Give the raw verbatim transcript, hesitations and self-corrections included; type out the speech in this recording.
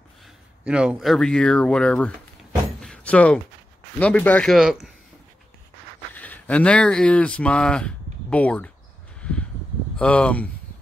you know, every year or whatever. So let me back up. And there is my board. Um,